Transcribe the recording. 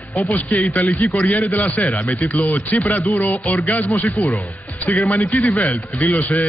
Όπως και η ιταλική Corriere della Sera με τίτλο «Τσίπρα duro, orgasmo sicuro». Στη γερμανική Die Welt δήλωσε: